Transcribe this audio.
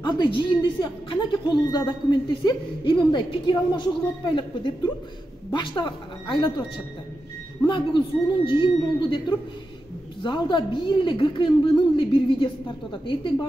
Андай жыйын десе, канаки колубузда документ десе, эми мындай пикир алмашуу кылып атпайлыкпы деп туруп, башта айлантып атышат да. Мына бүгүн сонун жыйын болду деп туруп, залда бир эле ГКНБнын эле бир видеосун тартып атат. Эртең.